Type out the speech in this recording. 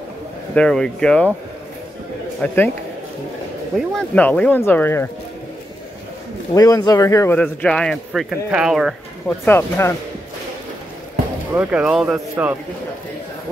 There we go. I think. Leland? No, Leland's over here. Leland's over here with his giant freaking tower. What's up, man? Look at all this stuff.